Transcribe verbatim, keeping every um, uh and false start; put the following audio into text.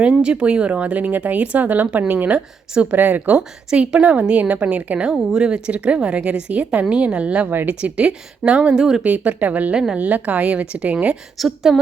குழஞ்சு போய் வரும். அதில் நீங்கள் தயிர் சாதம்லாம் பண்ணிங்கன்னா சூப்பராக இருக்கும். ஸோ இப்போ நான் வந்து என்ன பண்ணியிருக்கேன்னா, ஊற வச்சிருக்கிற வரகரிசியை தண்ணியை நல்லா வடிச்சிட்டு நான் வந்து ஒரு பேப்பர் டவலில் நல்லா காய வச்சுட்டேங்க. சுத்தமாக.